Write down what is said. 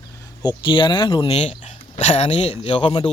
6 เกียร์นะรุ่นนี้ แต่อันนี้เดี๋ยวเขามาดู